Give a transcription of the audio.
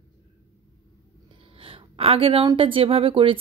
আগের রাউন্ডটা যেভাবে করেছি।